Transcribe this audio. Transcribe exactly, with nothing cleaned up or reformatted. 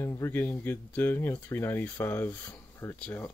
And we're getting good, uh, you know, three ninety-five hertz out.